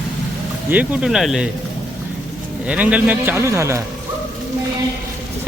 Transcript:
हे कुठून आले? एरंगल मॅप चालू झाला.